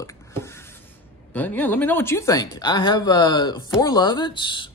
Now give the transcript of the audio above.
But yeah, let me know what you think. I have 4 Lovetts.